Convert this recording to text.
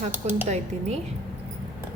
ಹಾಕ್ಕೊತಾ ಇದ್ದೀನಿ.